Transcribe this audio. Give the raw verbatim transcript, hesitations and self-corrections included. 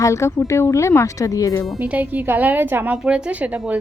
হালকা ফুটে উঠলে মাছটা দিয়ে দেবো। মিঠাই কী কালারের জামা পরেছে সেটা বল।